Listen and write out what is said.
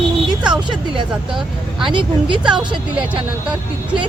गुंगीचं औषध दिलं जातं आणि गुंगीचं औषध दिल्याच्या नंतर तिथले.